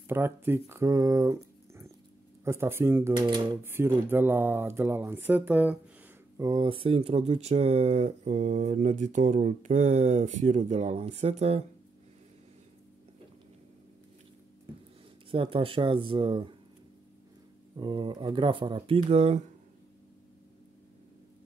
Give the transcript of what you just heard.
Practic, ăsta fiind firul de la lansetă, se introduce năditorul pe firul de la lansetă, se atașează agrafa rapidă.